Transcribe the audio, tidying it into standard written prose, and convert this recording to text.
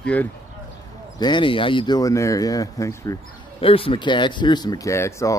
Good. Danny, how you doing there? Yeah, thanks for... There's some macaques. Here's some macaques.